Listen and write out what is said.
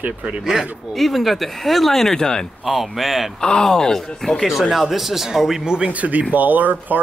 It pretty much. Yeah. Even got the headliner done. Oh man. Oh. Okay, so now this is, are we moving to the baller part?